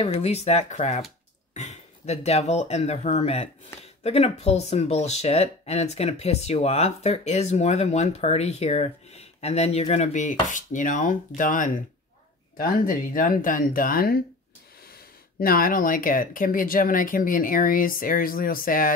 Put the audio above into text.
Release that crap. The Devil and the Hermit. They're going to pull some bullshit and it's going to piss you off. There is more than one party here. And then you're going to be, you know, done. Done, diddy, done, done, done. No, I don't like it. Can be a Gemini, can be an Aries, Aries, Leo, Sag.